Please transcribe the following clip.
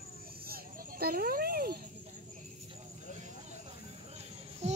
Tara, Mami.